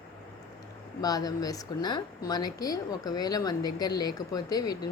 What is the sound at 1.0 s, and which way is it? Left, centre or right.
Speech, centre.